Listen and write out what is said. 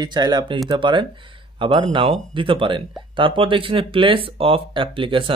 চাইলে আপনি দিতে পারেন, আবার নাও দিতে পারেন। তারপর দেখছেন যে place of application.